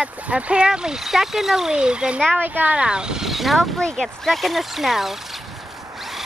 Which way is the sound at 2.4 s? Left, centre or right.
Right.